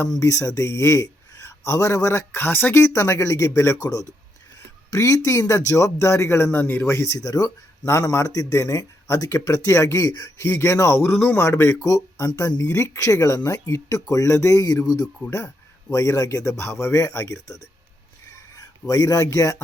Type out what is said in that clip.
ಅವಲಂಬಿಸದೆಯೇ ಅವರವರ ಖಾಸಗಿತನಗಳಿಗೆ ಬೆಲೆ ಕೊಡೋದು. ಪ್ರೀತಿಯಿಂದ ಜವಾಬ್ದಾರಿಗಳನ್ನು ನಿರ್ವಹಿಸಿದರು, ನಾನು ಮಾಡ್ತಿದ್ದೇನೆ, ಅದಕ್ಕೆ ಪ್ರತಿಯಾಗಿ ಹೀಗೇನೋ ಅವರೂ ಮಾಡಬೇಕು ಅಂತ ನಿರೀಕ್ಷೆಗಳನ್ನು ಇಟ್ಟುಕೊಳ್ಳದೇ ಇರುವುದು ಕೂಡ ವೈರಾಗ್ಯದ ಭಾವವೇ ಆಗಿರ್ತದೆ. ವೈರಾಗ್ಯ.